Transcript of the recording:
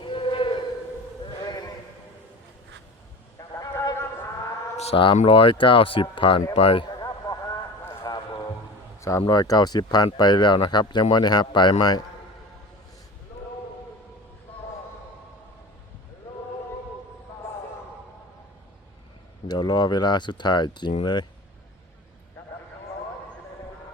390ผ่านไป 390ผ่านไปแล้วนะครับ ยังไม่ได้หาปลายไม้ เดี๋ยวรอเวลาสุดท้ายจริงเลย